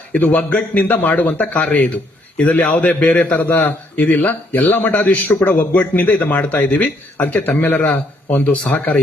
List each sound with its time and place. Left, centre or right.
0.1 s a man's voice: left